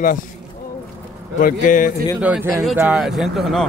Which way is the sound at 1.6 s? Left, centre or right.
Left.